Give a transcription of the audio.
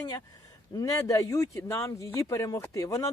Не дають нам її перемогти. Вона